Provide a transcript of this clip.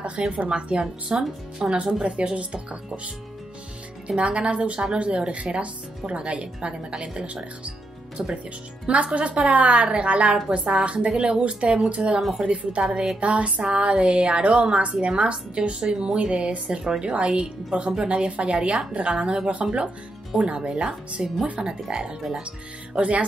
Caja de información. ¿Son o no son preciosos estos cascos? Que me dan ganas de usarlos de orejeras por la calle, para que me calienten las orejas. Son preciosos. Más cosas para regalar, pues a gente que le guste mucho de a lo mejor disfrutar de casa, de aromas y demás. Yo soy muy de ese rollo. Ahí, por ejemplo, nadie fallaría regalándome, por ejemplo, una vela. Soy muy fanática de las velas. Os voy a